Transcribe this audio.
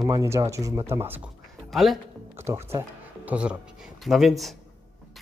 Normalnie działać już w MetaMasku. Ale kto chce, to zrobi. No więc.